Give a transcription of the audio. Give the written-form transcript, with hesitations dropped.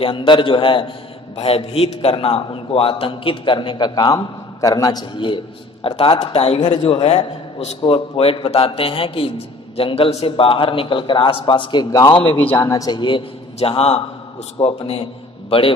अंदर जो है भयभीत करना, उनको आतंकित करने का काम करना चाहिए। अर्थात टाइगर जो है उसको पोएट बताते हैं कि जंगल से बाहर निकलकर आसपास के गांव में भी जाना चाहिए, जहां उसको अपने बड़े।